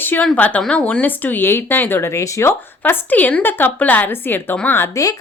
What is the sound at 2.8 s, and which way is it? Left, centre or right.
A woman's voice, left.